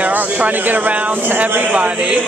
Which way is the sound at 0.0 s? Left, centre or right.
Right.